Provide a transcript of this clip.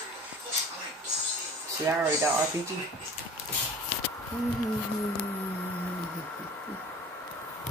See, I already got RPG.